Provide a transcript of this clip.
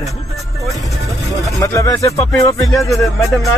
मतलब ऐसे पप्पी वप्पी लिया तो मैडम।